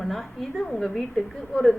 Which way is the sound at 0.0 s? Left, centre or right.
Centre.